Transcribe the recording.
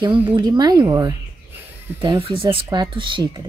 É um bule maior. Então, eu fiz as 4 xícaras.